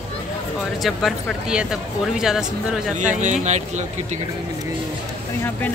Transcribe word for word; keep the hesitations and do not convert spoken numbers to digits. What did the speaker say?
और जब बर्फ़ पड़ती है तब और भी ज़्यादा सुंदर हो जाता है ये। नाइट क्लब की टिकट भी मिल गई है। और यहाँ पे।